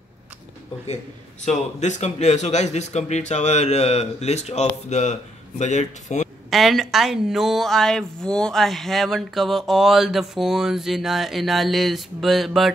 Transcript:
Okay, so guys, this completes our list of the budget phone. And I know I haven't covered all the phones in our list, but.